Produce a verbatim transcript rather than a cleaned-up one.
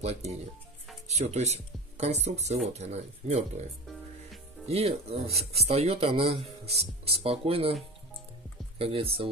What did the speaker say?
Уплотнения. Все, то есть конструкция вот она мертвая. И встает она спокойно, как говорится.